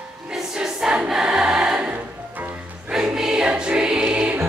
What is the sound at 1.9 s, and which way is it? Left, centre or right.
Music, right.